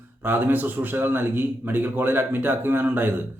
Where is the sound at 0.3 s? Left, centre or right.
Right.